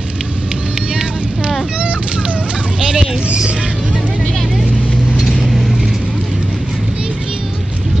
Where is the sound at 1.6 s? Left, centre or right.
Right.